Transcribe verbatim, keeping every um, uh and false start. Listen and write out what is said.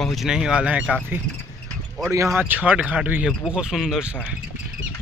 पहुंचने ही वाले हैं काफ़ी। और यहाँ छठ घाट भी है, बहुत सुंदर सा है।